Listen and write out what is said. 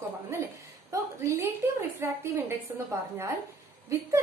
ആണെന്നല്ലേ. അപ്പം relative refractive index എന്ന് പറഞ്ഞാൽ വിത്ത്